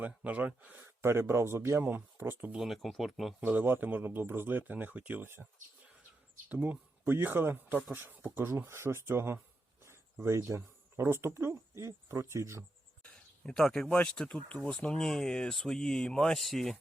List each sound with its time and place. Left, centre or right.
0.2 s speech: centre
1.0 s speech: right
2.6 s speech: centre
3.4 s speech: right
6.5 s speech: right
13.0 s a sound: centre
13.9 s speech: centre